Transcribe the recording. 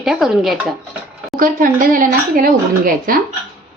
शिट्ट्या करून घ्यायचा. कुकर थंड झाला ना की त्याला उघडून घ्यायचा.